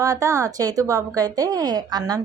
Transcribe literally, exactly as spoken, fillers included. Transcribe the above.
తర్వాత చేతు బాబుకైతే అన్నం.